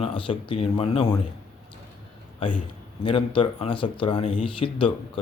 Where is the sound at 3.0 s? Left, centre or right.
Left.